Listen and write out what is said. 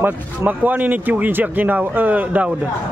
Makuan ini kiyugin siya kina Daud.